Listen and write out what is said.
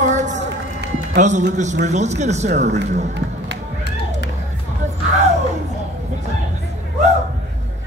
That was a Lucas original. Let's get a Sarah original.